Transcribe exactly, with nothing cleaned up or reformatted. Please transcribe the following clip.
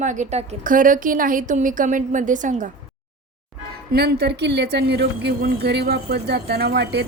मागे टाकेल. खरं की नाही तुम्ही कमेंटमध्ये सांगा. नंतर किल्ल्याचा निरोप घेऊन घरी वापस जाताना वाटेत.